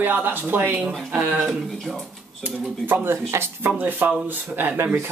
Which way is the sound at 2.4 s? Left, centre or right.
Right.